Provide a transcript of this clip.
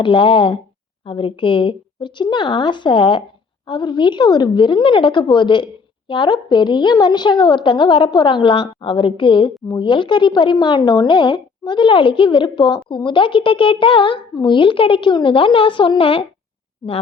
அவருக்கு ஒரு சின்ன ஆசை. அவர் வீட்டில் ஒரு விருந்து நடக்க போகுது. யாரோ பெரிய மனுஷங்க ஒருத்தங்க வரப்போகிறாங்களாம். அவருக்கு முயல் கறி பரிமாறணும்னு முதலாளிக்கு விருப்பம். குமுதா கிட்ட கேட்டால் முயல் கிடைக்கும்னு தான் நான் சொன்னேன்.